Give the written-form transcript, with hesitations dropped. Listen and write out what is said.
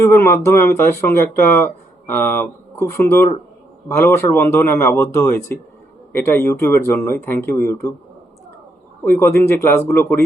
ইউটিউবের মাধ্যমে আমি তাদের সঙ্গে একটা খুব সুন্দর ভালোবাসার বন্ধনে আমি আবদ্ধ হয়েছি। এটা ইউটিউবের জন্যই। Thank you YouTube. ওই কদিন যে ক্লাসগুলো করি।